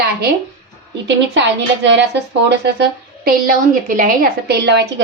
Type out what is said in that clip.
आहे. इथे मी चाळणीला जरासं थोडंसं असं तेल लावून घेतलेलं आहे. असं तेल लावायची.